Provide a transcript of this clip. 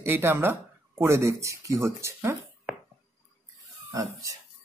এইটা আমরা করে দেখছি কি হচ্ছে। হ্যাঁ, আচ্ছা।